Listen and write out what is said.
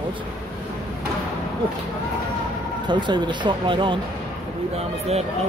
Ooh. Cote with a shot right on. The rebound was there, but no.